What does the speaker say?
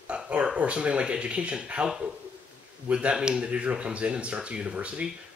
Or something like education. How would that mean that Israel comes in and starts a university?